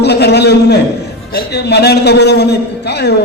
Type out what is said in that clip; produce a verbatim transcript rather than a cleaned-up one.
कर रहे उन्होंने करके मनाड का बोलो म्हणे काय.